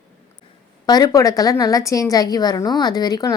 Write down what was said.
பருப்போட colour நல்லா change ஆகி வரணும். அது வரைக்கும்.